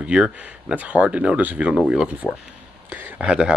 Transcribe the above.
Gear, and that's hard to notice if you don't know what you're looking for. I had to have